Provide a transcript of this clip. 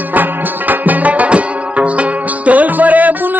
Tol fore bul.